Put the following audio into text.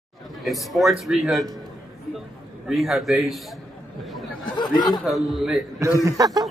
In sports rehabilitation.